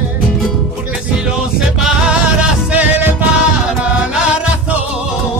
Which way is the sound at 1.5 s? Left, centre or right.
Centre.